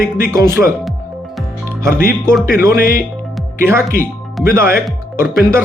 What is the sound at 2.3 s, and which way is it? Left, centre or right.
Speech, centre.